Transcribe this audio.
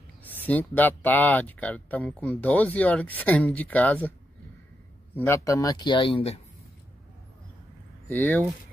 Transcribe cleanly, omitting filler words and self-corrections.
5 da tarde, cara. Estamos com 12 horas que saímos de casa. Ainda estamos aqui ainda. Eu,